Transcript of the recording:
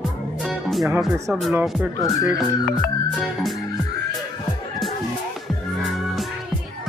यहाँ पे सब लॉकेट वॉकेट।